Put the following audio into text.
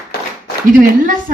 ಇದು ಎಲ್ಲ.